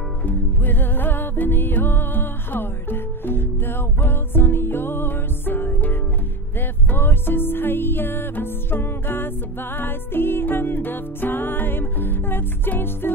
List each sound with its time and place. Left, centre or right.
0.2 s music: left